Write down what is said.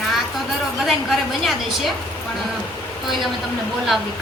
આ તો દરરોજ બધાને ઘરે બન્યા દેશે, પણ તોય અમે તમને બોલાવી.